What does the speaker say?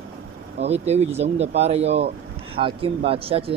هغوی ته وویل چې زموږ دپاره یو حاکم بادشاه چې.